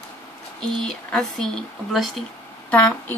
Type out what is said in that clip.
E, assim, o blush tá